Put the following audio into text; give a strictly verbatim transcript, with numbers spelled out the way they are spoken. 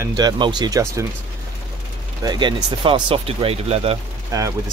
And uh, multi-adjustments. But again, it's the far softer grade of leather uh, with the